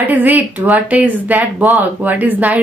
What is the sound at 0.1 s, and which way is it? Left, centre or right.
Speech, right.